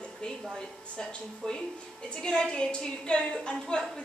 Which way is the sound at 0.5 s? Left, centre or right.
Centre.